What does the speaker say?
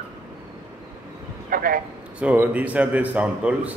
Okay. So these are the samples.